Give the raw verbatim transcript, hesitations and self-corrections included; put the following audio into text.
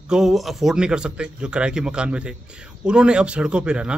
को अफोर्ड नहीं कर सकते, जो किराए के मकान में थे, उन्होंने अब सड़कों पर रहना।